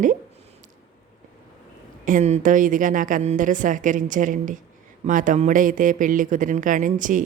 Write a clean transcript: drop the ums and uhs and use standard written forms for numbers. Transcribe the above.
ఎంతో ఇదిగా నాకు అందరూ సహకరించారండి. మా తమ్ముడైతే పెళ్ళి కుదిరిన కాడి నుంచి.